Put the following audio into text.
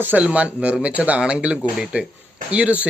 സൽമാൻ നിർമ്മിച്ചതാണെങ്കിലും കൂടിയിട്ട് ഈ ഒരു